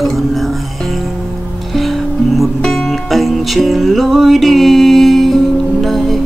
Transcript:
Còn lại một mình anh trên lối đi này.